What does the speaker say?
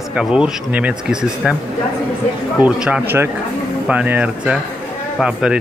Wurst, niemiecki system, kurczaczek w panierce,